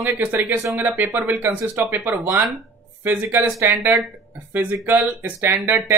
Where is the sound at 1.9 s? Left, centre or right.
Right.